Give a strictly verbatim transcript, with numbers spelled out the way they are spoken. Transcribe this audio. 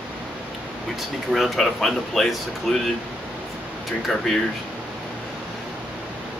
We'd sneak around, try to find a place secluded, drink our beers.